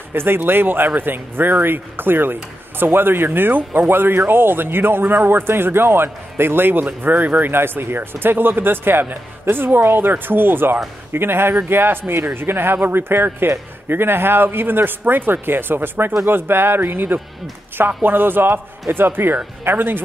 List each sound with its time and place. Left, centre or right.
0.1 s speech: right